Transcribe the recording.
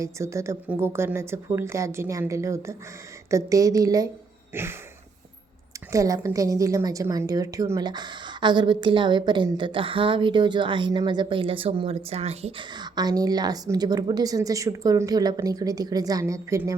होतं, तर गोकर्णाचं फूल त्या आजीने आणलेलं होतं, तर ते दिलं आहे त्याला पण. त्याने दिलं माझ्या मांडीवर ठेवून मला अगरबत्ती लावेपर्यंत. तर हा व्हिडिओ जो आहे ना माझा पहिला सोमवारचा आहे आणि लास्ट म्हणजे भरपूर दिवसांचा शूट करून ठेवला, पण इकडे तिकडे जाण्यात फिरण्या.